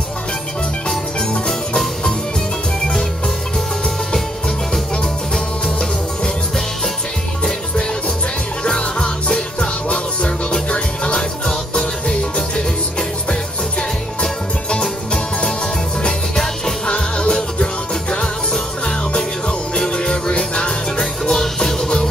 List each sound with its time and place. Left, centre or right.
8.6 s music: left
11.1 s music: left
16.8 s music: left
18.1 s music: left
20.1 s music: left
21.3 s music: centre